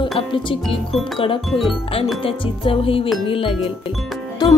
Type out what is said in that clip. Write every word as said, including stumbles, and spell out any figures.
आपली चिक्की खूप कडक होईल आणि त्याची चवही वेगळी लागेल. तो.